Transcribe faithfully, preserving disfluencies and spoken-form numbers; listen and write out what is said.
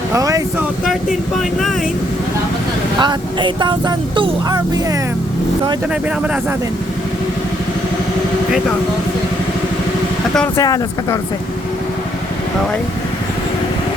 Okay, so thirteen point nine at eight thousand two R P M. So ito na yung pinakamataas natin. Ito. fourteen halos, fourteen. Okay.